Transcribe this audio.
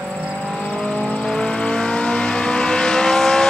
(no speech)